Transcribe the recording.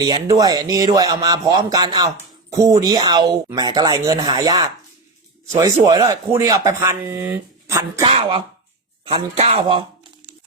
รียญด้วยนี่ด้วยเอามาพร้อมกันเอาคู่นี้เอาแหมกระไรเงินหายาก สวยๆด้วยคู่นี้เอาไป1,900เอา1,900พอ